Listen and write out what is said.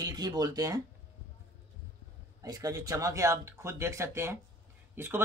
Silk ही बोलते हैं। इसका जो चमक है आप खुद देख सकते हैं। इसको।